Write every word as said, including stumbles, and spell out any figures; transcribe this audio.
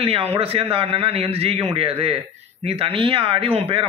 நீ அவங்க கூட சேர்ந்து ஆடினா நீ வந்து ஜெயிக்க முடியாது, நீ தனியாக ஆடி உன் பேரை.